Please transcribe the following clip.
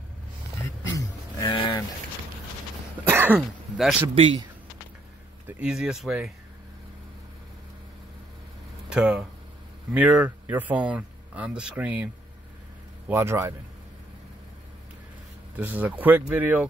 And that should be the easiest way to mirror your phone on the screen while driving. This is a quick video,